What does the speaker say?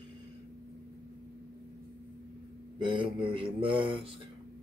Bam, there's your mask.